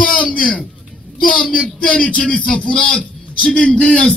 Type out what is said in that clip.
Doamne, Doamne, dă ce mi s-a furat și din gâia.